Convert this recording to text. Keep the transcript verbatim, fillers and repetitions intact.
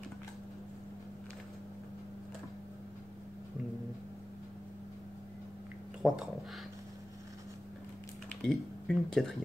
Trois tranches. Et une quatrième.